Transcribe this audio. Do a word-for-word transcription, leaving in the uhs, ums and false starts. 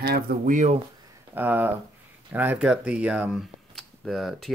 Have the wheel, uh, and I have got the, um, the T.